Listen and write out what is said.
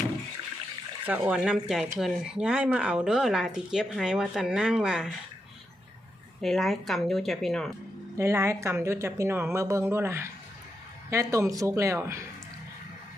สะอ่อนน้ำใจเพิ่นยายมาเอาเด้อลาติเก็บให้ว่าตันนางว่า หลายๆกำอยู่จ้ะพี่น้องหลายๆกำอยู่จ้ะพี่น้องมาเบิ่งดูล่ะ ยายต้มสุกแล้ว